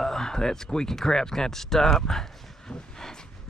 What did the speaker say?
That squeaky crap's got to stop.